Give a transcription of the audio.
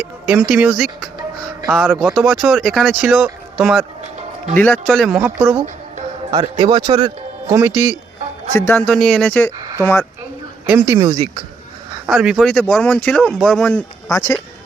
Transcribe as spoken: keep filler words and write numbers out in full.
MT music. আর গত বছর এখানে ছিল তোমার লীলাচলে মহাপ্রভু, আর এবছরের কমিটি সিদ্ধান্ত নিয়ে এনেছে তোমার এমটি মিউজিক। আর বিপরীতে বর্মন ছিল, বর্মন আছে।